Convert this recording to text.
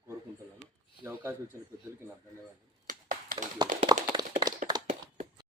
కోరుకుంటున్నాను. ఈ అవకాశం ఇచ్చిన పెద్దలకి నా ధన్యవాదాలు. Thank you.